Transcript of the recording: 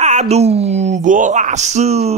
Golaço!